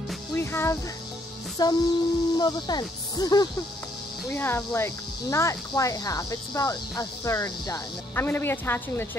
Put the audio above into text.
We have some of a fence. We have like not quite half, it's about a third done. I'm gonna be attaching the